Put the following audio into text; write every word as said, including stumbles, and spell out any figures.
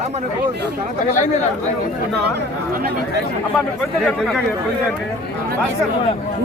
అమ్మా, మీరు కొంచెం.